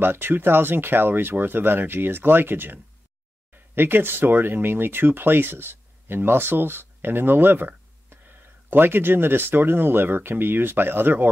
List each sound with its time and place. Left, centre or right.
0.0 s speech: right